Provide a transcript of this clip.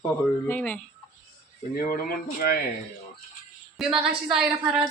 नाही नाही. पण एवढं म्हणतो काय? मी मगाशीच आईला फराळ.